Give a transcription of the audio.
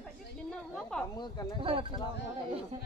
ꞌPi ꞌnọng ꞌháu ꞌcọ.